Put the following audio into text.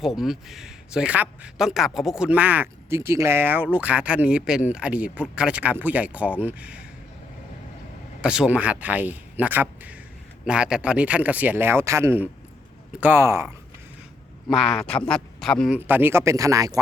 ผม สวยครับ ต้องกราบขอบพระคุณมาก จริง ๆ แล้วลูกค้าท่านนี้เป็นอดีตผู้ข้าราชการผู้ใหญ่ของ กระทรวงมหาดไทยนะครับ นะฮะแต่ตอนนี้ท่านเกษียณแล้วท่าน ก็ มาทำตอนนี้ก็เป็นทนายความ